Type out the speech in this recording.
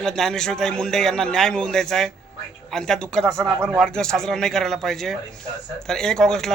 ज्ञानेश्वरीताई मुंडे यांना न्याय मिळवून द्यायचा आहे आणि त्या दुःखात असताना आपण वाढदिवस साजरा नाही करायला पाहिजे. तर 1 ऑगस्टला.